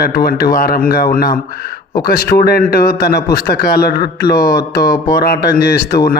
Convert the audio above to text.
అటువంటి వారంగా ఉన్నాం. ఒక స్టూడెంట్ తన పుస్తకాలతో పోరాటం చేస్తూ ఉన్నాడు.